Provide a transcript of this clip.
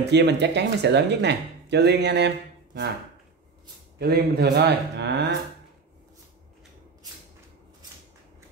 Chia mình chắc chắn mình sẽ lớn nhất này, chơi riêng nha anh em. Chơi riêng bình thường thôi. Đó.